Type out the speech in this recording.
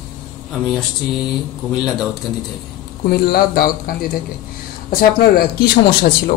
আমি আসছি কুমিল্লা দাউদকান্দি থেকে। কুমিল্লা দাউদকান্দি থেকে। আচ্ছা, আপনার কি সমস্যা ছিল?